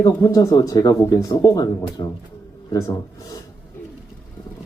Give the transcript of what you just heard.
혼자서 제가 보기엔 썩어가는 거죠. 그래서.